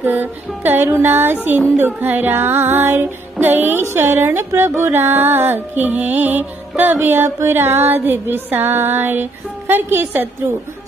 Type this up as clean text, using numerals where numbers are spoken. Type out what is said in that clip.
करुणा सिंधु खरार, गई शरण प्रभु राखी हैं तब अपराध विसार। खर के शत्रु।